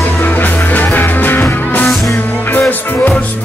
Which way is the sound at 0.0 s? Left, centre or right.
Left.